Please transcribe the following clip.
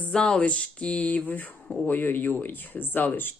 Залишків, ой-ой-ой, залишків.